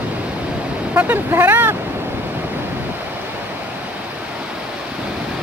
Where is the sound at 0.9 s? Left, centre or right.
Right.